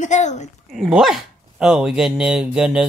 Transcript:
What? Oh, we got another.